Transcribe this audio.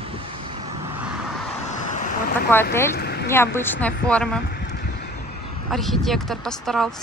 Вот такой отель необычной формы. Архитектор постарался.